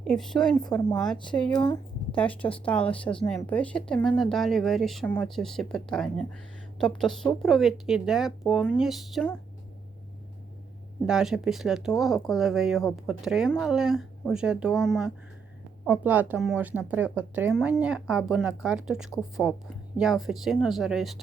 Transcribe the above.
І всю інформацію, те, що сталося з ним, пишете, ми надалі вирішимо ці всі питання. Тобто супровід іде повністю, навіть після того, коли ви його отримали вже вдома. Оплата можна при отриманні або на карточку ФОП. Я офіційно зареєстрована.